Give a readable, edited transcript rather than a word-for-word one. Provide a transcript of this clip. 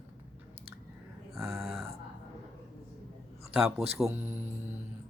Tapos kung